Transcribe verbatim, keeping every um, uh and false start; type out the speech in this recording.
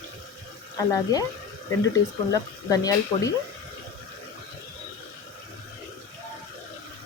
అలాగే రెండు టీ స్పూన్ల ధనియాల పొడి.